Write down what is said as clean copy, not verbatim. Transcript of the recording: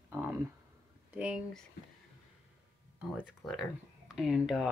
things. Oh, it's glitter. And